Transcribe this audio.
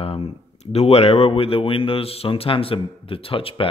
Do whatever with the windows. Sometimes the touchpad.